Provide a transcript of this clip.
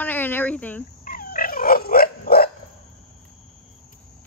On her and everything.